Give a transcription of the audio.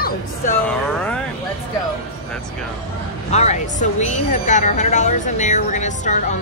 So all right, let's go. Let's go. All right, so we have got our $100 in there. We're gonna start on